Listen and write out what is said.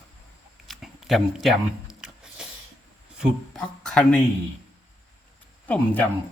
แจ่มแจ่ม สุดพักคณี ต้มยำ